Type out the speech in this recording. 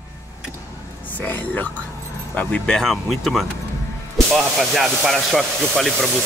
Cê é louco. O bagulho berra muito, mano. Ó, rapaziada, o para-choque que eu falei pra vocês.